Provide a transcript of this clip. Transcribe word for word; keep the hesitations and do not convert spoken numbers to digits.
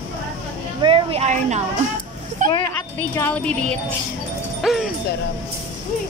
Where we are now? We're at the Jollibee Beach. Sarap.